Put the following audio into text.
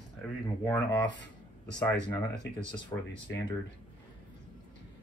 I've even worn off the sizing on it. I think it's just for the standard.